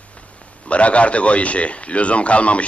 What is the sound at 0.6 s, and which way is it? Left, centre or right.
A man's voice, left.